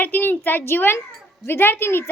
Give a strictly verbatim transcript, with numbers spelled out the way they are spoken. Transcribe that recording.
विद्यार्थिनीचा जीवन विद्यार्थिनीचा.